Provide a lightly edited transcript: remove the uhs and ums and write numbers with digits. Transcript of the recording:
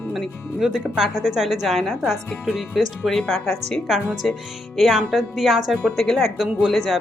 মানে ওদেরকে পাঠাতে চাইলে যায় না, তো আজকে একটু রিকোয়েস্ট করেই পাঠাচ্ছি, কারণ হচ্ছে এই আমটা দিয়ে আচার করতে গেলে একদম গলে যাবে।